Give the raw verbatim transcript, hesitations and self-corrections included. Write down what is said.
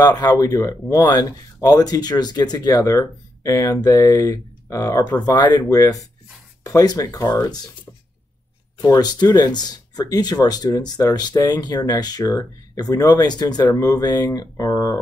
How we do it. One, all the teachers get together and they uh, are provided with placement cards for students, for each of our students that are staying here next year. If we know of any students that are moving or,